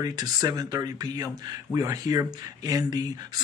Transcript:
To 7:30 p.m. We are here in the